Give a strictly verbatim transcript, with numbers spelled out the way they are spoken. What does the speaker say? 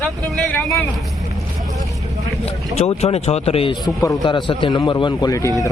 ચૌદસો ને છોતરીસ, સુપર ઉતારા સાથે number one quality મિત્રો.